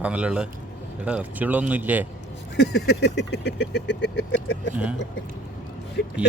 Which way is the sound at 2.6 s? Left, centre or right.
Left.